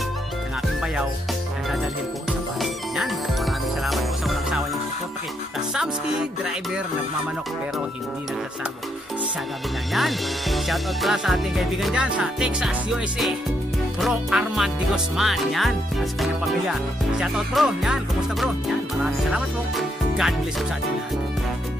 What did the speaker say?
Ng aking bayaw na dadalhin po sa bahay. Yan. Maraming salamat po sa walang sawa niyong suporta kay Samski Driver, nagmamanok pero hindi nagsasabong sa gabi na yan. Shout out pala sa ating kaibigan dyan sa Texas, USA, Bro Armand de Guzman. Yan. At sa kanyang pamilya. Shout out bro. Yan. Kumusta bro? Yan. Maraming salamat po. God bless po sa ating lahat.